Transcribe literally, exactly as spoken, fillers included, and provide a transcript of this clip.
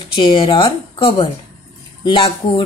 Chair or cupboard. लाकूड.